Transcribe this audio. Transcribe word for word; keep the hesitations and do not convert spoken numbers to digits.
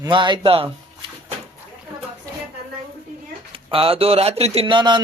ಆಯ್ತಾ? ಅದು ರಾತ್ರಿ ತಿನ್ನೋಣ.